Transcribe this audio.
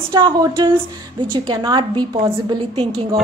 Star hotels which you cannot be possibly thinking of.